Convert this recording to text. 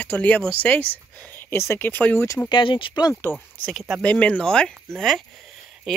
Ali a vocês. Esse aqui foi o último que a gente plantou. Esse aqui tá bem menor, né?